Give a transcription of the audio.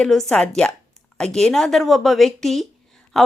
ಸಾಧ್ಯ. ಹಾಗೇನಾದರೂ ಒಬ್ಬ ವ್ಯಕ್ತಿ.